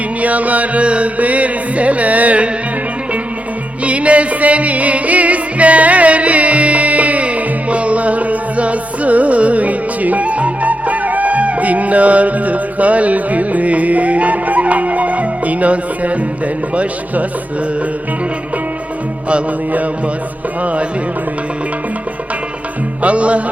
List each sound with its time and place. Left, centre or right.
0.2 s music: right
3.8 s music: right
23.0 s music: right